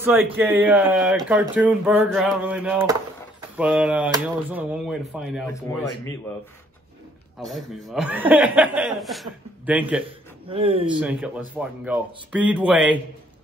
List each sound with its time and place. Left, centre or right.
0.0 s speech: centre
7.8 s speech: centre
10.0 s a man's voice: centre
11.0 s speech: centre